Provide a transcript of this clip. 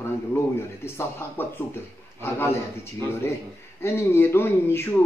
རང་གི་ཀློག་ཡོད་རེད། དེ་གཟའ་ལྷག་པ་བཙུགས་ཏེ་ལྷག་དཀར་ལ་ཡ་དེ་བྱེད་ཀྱི་ཡོད་རེད། ཨ་ནི་2020